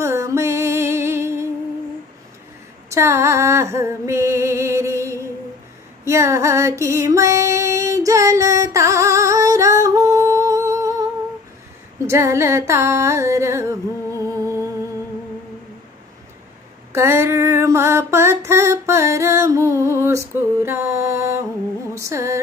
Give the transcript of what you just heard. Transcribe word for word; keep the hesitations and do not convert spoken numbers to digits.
में। चाह मेरी यह कि मैं जलता रहूं, जलता रहूं। कर्म पथ पर मुस्कुराऊं।